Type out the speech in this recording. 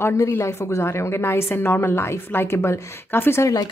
Ordinary life वो गुजार रहे होंगे, nice and normal life, likeable, काफ़ी सारे।